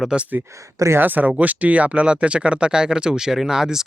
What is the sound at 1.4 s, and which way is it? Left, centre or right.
Speech, right.